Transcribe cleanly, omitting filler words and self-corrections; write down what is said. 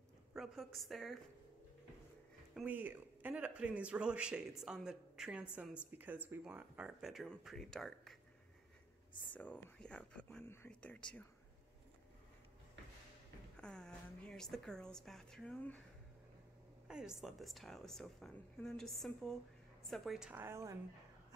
Rope hooks there. And we ended up putting these roller shades on the transoms because we want our bedroom pretty dark. So yeah, I put one right there too. Here's the girls' bathroom. I just love this tile, it was so fun. And then just simple subway tile and